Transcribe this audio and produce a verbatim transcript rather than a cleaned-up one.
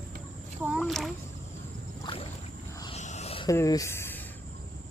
പോണം ഗൈസ്.